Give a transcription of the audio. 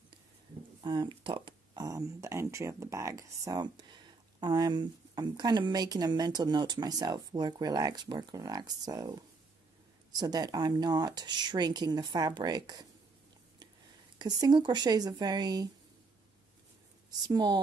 top, the entry of the bag. So I'm kind of making a mental note to myself, work, relax, work, relax, so that I'm not shrinking the fabric, because single crochet is a very small